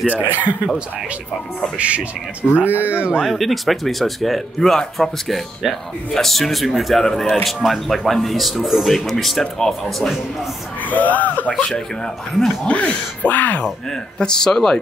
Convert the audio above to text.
Yeah. Scared. I was actually fucking proper shitting it. Really? I don't know why. I didn't expect to be so scared. You were like proper scared. Yeah. As soon as we moved out over the edge, my knees still feel weak. When we stepped off, I was like shaking out. I don't know why. Wow. Yeah. That's so like.